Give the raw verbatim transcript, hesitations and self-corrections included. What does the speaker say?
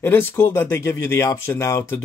It is cool that they give you the option now to do